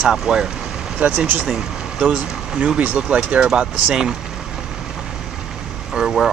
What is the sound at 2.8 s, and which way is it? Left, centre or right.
Speech, right.